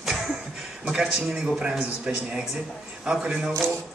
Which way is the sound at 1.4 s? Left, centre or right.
Centre.